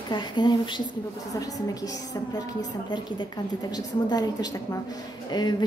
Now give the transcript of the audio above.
Generalnie we wszystkim po prostu zawsze są jakieś samplerki, nie samplerki, dekanty, także w Samudaripen też tak ma.